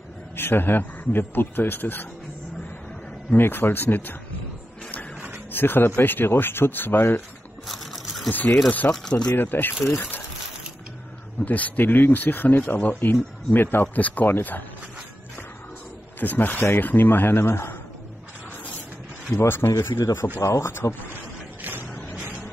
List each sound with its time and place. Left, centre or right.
0.4 s a man's voice: left
3.3 s a man's voice: left
5.5 s a man's voice: left
7.6 s a sound: centre
8.3 s speech: left
9.0 s speech: centre
9.3 s speech: left
11.4 s speech: left
16.2 s a man's voice: left
19.4 s a man's voice: left
21.5 s a sound: right